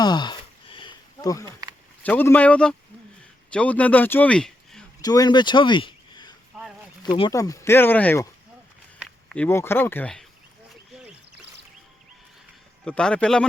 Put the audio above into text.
તો 14માં આવ્યો તો 14 ને 10 24, 24 ને 2 26, તો મોટા 13 વર્ષ આવ્યો. એ બહુ ખરાબ કહેવાય. તો તારે પહેલાં મને.